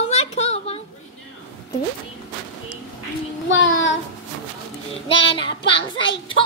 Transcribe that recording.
My God. Nana 放西。